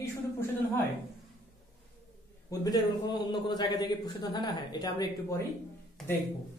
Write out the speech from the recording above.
শুধু প্রস্বেদন হয়? উদ্ভিদের অন্য কোনো জায়গা থেকে প্রস্বেদন হয় না? হ্যাঁ, এটা আমরা একটু পরেই দেখব।